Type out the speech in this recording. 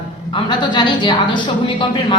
আমরা তো জানি যে আদর্শ ভূমিকম্পের।